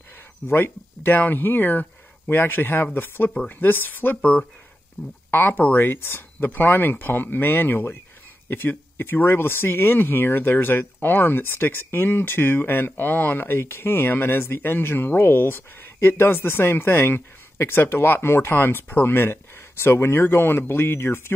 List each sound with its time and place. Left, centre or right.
0.5 s speech: left